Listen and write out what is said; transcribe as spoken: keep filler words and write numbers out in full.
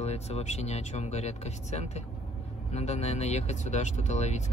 Вообще ни о чем, горят коэффициенты. Надо, наверное, ехать сюда что-то ловить.